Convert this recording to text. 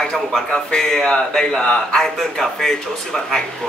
Trong một quán cà phê, đây là Iton Cà Phê, chỗ sư Vạn Hạnh của.